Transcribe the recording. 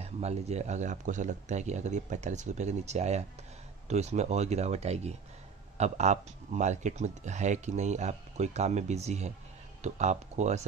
मान लीजिए अगर आपको ऐसा लगता है कि अगर ये 45 रुपये के नीचे आया तो इसमें और गिरावट आएगी। अब आप मार्केट में है कि नहीं, आप कोई काम में बिज़ी है, तो आपको ऐसा।